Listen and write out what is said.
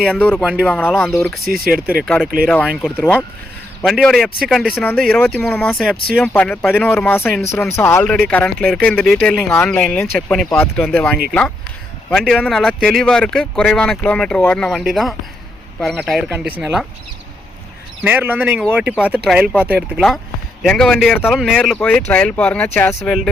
எந்த ஊருக்கு வண்டி வாங்கினாலும் அந்த ஊருக்கு சிசி எடுத்து ரெக்கார்டு கிளியராக வாங்கி கொடுத்துருவோம். வண்டியோட எஃப்சி கண்டிஷன் வந்து 23 மாதம் எஃப்சியும் 11 மாதம் இன்சூரன்ஸும் ஆல்ரெடி கரண்ட்டில் இருக்குது. இந்த டீட்டெயில் நீங்கள் ஆன்லைன்லேயும் செக் பண்ணி பார்த்துட்டு வந்து வாங்கிக்கலாம். வண்டி வந்து நல்லா தெளிவாக இருக்குது. குறைவான கிலோமீட்டர் ஓடின வண்டி தான். பாருங்கள், டயர் கண்டிஷன் எல்லாம். நேரில் வந்து நீங்கள் ஓட்டி பார்த்து ட்ரையல் பார்த்து எடுத்துக்கலாம். எங்கே வண்டி எடுத்தாலும் நேரில் போய் ட்ரையல் பாருங்கள். Chase weld.